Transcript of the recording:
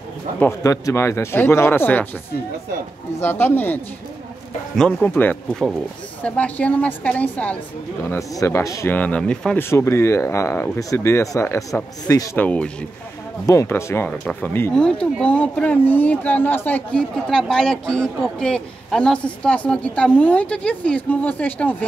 Importante demais, né? Chegou na hora certa. Sim, exatamente. Nome completo, por favor. Sebastiana Mascarenhas Salles. Dona Sebastiana, me fale sobre o receber essa cesta hoje. Bom para a senhora, para a família? Muito bom para mim, para a nossa equipe que trabalha aqui, porque a nossa situação aqui está muito difícil, como vocês estão vendo.